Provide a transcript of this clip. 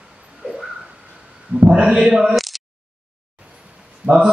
ഭാരതീയർ വളരെ.